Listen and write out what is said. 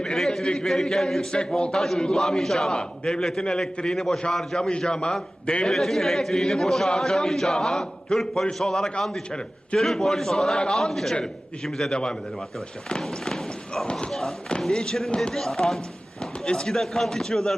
Elektrik verirken yüksek voltaj uygulamayacağıma. Devletin elektriğini boşa harcamayacağıma. Devletin elektriğini boşa harcamayacağıma. Türk polisi olarak and içerim. Türk polisi olarak and içerim. İşimize devam edelim arkadaşlar. Ne içerim dedi? Ant. Eskiden kant içiyorlar.